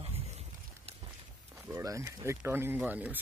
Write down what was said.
Road एक turning गयो।